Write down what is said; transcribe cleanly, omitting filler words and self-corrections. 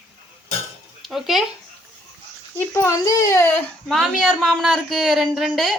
Okay, இப்போ வந்து மாமியார் மாமனாருக்கு ரெண்டு ரெண்டு.